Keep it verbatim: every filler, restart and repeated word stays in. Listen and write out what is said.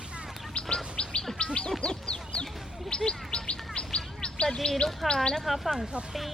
สวัสดีลูกค้านะคะ ฝั่ง Shopee.